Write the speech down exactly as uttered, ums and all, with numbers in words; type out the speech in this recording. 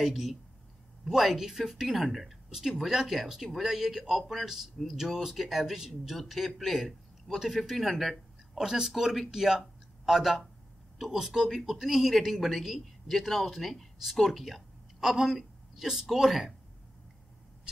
आएगी वो आएगी फिफ्टीन हंड्रेड। उसकी वजह क्या है? उसकी वजह यह कि ओपोनेंट्स जो उसके एवरेज जो थे प्लेयर वो थे फिफ्टीन हंड्रेड और उसने स्कोर भी किया आधा, तो उसको भी उतनी ही रेटिंग बनेगी जितना उसने स्कोर किया। अब हम जो स्कोर है।